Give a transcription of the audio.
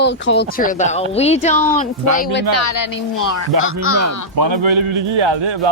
Culture though. We don't play with bilmem. That anymore. Ben bilmem. Bana böyle bir bilgi geldi. Ben